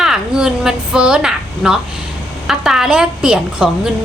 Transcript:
เงินมันเฟ้อหนักเนาะ อัตราแลกเปลี่ยนของเงิน